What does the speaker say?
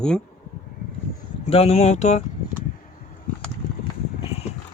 В даному авто.